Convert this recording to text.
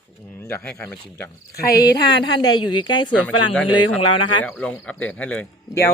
อยากให้ใครมาชิมจัง ใครถ้าท่านใดอยู่ใกล้ๆสวนฝรั่งเมืองเลยของเรานะคะ เดี๋ยวลงอัปเดตให้เลย เดี๋ยว